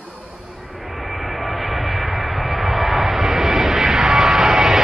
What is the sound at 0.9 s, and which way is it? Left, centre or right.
Vehicle, centre.